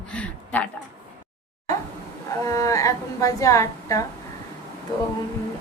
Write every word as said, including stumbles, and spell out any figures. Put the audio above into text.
Tata. এখন বাজে আটটা, তো।